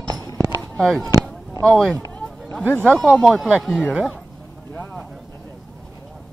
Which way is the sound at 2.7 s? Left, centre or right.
Centre.